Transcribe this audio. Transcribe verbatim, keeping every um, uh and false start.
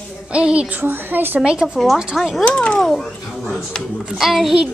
And he tries to make up for lost time. Whoa! And he.